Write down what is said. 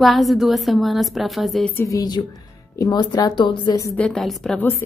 Quase 2 semanas para fazer esse vídeo e mostrar todos esses detalhes para vocês.